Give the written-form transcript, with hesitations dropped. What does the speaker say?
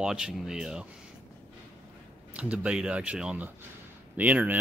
Watching the debate actually on the internet.